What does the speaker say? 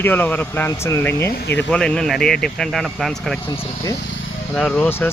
வீடியோவில் வர பிளான்ட்ஸ்னு இல்லைங்க, இது போல் இன்னும் நிறைய டிஃப்ரெண்ட்டான பிளான்ட்ஸ் கலெக்ஷன்ஸ் இருக்குது. அதாவது ரோசஸ்.